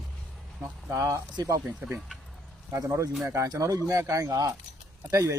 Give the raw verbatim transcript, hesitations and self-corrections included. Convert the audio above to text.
နော်ဒါအစေ့ပေါက်ပင်စပင်ဒါကျွန်တော်တို့ယူမဲ့အကိုင်းကျွန်တော်တို့ယူမဲ့အကိုင်းကအသက်အရွယ်။